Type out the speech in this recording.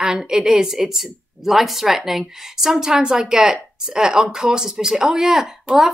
And it's life-threatening. Sometimes I get on courses, people say, oh yeah, well,